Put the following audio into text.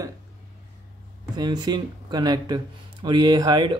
सेंसिन connect और ये hide.